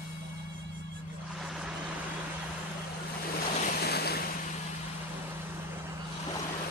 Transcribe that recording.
(no speech)